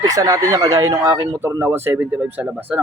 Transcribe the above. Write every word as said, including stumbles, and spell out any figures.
Fiksa natin yan kagaya ng aking motor na one seventy-five sa labas. Ano?